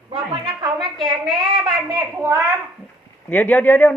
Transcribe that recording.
บอกว่านะเขามาแจกแม่บ้านแม่ท่วม เดี๋ยวเดี๋ยวเดี๋ยวเดี๋ยว